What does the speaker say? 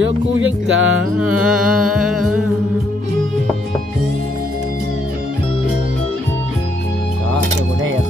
Yog kuv yeej kam. Đó, ces kuv dej